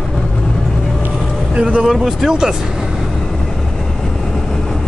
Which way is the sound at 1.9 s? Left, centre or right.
Centre.